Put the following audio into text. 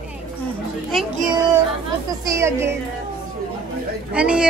Thank you. Good to see you again. And here.